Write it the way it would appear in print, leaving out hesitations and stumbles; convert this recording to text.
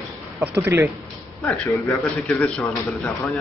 Αυτό τι λέει; Εντάξει, ο Ολυμπιακός έχει κερδίσει το σεβασμό τα τελευταία χρόνια.